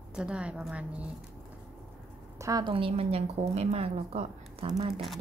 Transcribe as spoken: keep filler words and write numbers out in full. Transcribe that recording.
จะได้ประมาณนี้ ถ้าตรงนี้มันยังโค้งไม่มากเราก็สามารถดัด